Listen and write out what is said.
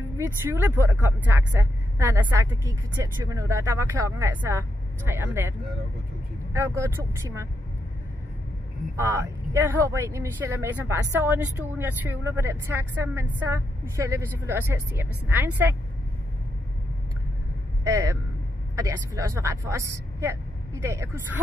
Vi tvivlede på, at der kom en taxa, når han har sagt, at det gik kvarter 20 minutter. Der var klokken altså 3 om natten. Ja, der var gået 2 timer. Der var gået 2 timer. Og jeg håber egentlig, Michelle og Mason bare sover inde i stuen. Jeg tvivler på den taxa, men så Michelle vil selvfølgelig også helst hjem i sin egen seng. Og det er selvfølgelig også været ret for os her i dag at kunne sove.